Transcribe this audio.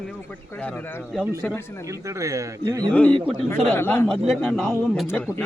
ಯಾವ್ದು ಸರ್? ಇದನ್ನ ಈಗ ಕೊಟ್ಟಿಲ್ಲ ಸರ್. ನಾವು ಮೊದಲೇ ಕೊಟ್ಟಿಲ್ಲ.